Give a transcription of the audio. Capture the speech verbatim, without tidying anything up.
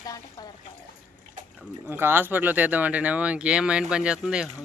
ఇంకా హాస్పిటల్లో తీద్దామంటేనేమో ఇంకేం మైండ్ పని చేస్తుంది.